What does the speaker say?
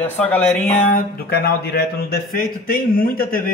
Olha só, galerinha do canal Direto no Defeito, tem muita TV